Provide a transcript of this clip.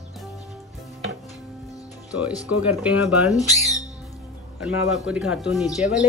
तो इसको करते हैं बंद और मैं अब आपको दिखाता हूँ नीचे वाले।